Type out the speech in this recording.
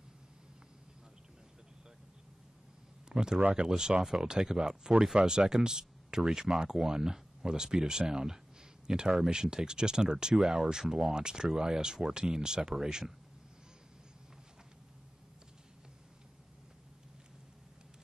Once the rocket lifts off, it will take about 45 seconds to reach Mach 1, or the speed of sound. The entire mission takes just under 2 hours from launch through IS-14 separation.